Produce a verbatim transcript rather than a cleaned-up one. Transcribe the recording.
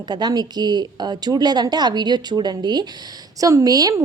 కదా, మీకు ఆ, చూడలేదంటే ఆ వీడియో చూడండి. సో మేము.